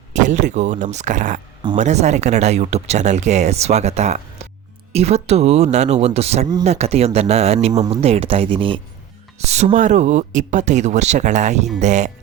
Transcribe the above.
ಎಲ್ರಿಗೂ ನಮಸ್ಕಾರ. ಮನಸಾರೆ ಕನ್ನಡ ಯೂಟ್ಯೂಬ್ ಚಾನಲ್ಗೆ ಸ್ವಾಗತ. ಇವತ್ತು ನಾನು ಒಂದು ಸಣ್ಣ ಕಥೆಯೊಂದನ್ನು ನಿಮ್ಮ ಮುಂದೆ ಇಡ್ತಾ ಇದ್ದೀನಿ. ಸುಮಾರು 25 ವರ್ಷಗಳ ಹಿಂದೆ.